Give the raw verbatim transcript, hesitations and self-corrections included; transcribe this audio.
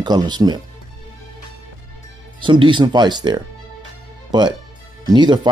Cullen Smith. Some decent fights there, but neither fight.